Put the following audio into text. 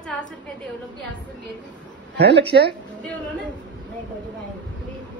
50 रुपये दे लो प्याज समेत। है लक्ष्य? दे लो ना।